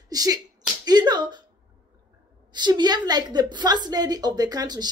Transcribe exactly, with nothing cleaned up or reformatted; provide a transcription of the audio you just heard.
She, you know, she behaved like the first lady of the country.